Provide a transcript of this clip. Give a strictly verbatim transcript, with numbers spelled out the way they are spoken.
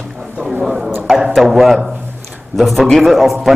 At-Tawwab, the forgiver of punishment.